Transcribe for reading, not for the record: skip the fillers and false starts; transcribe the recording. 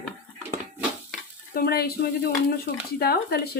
তোমরা এই সময় যদি অন্য সবজি দাও তাহলে।